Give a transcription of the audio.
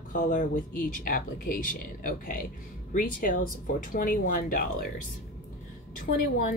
Color with each application. Okay, retails for $21. $21.